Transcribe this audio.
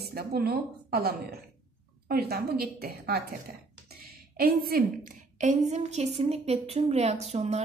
Bunu alamıyorum. O yüzden bu gitti ATP. Enzim. Enzim kesinlikle tüm reaksiyonlar.